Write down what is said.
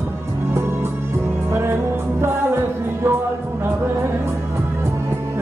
Pregúntale si yo alguna vez.